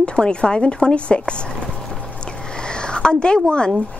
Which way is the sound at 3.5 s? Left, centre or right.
Left.